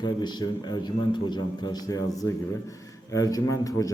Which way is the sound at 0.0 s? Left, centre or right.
Centre.